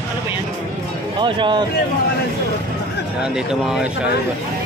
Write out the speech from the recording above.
Ano ba yan? Oh, shout. Yan, dito mga guys, boss.